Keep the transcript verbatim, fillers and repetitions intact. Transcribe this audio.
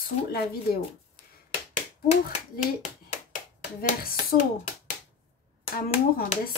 sous la vidéo. Pour les Verseaux, amour en décembre.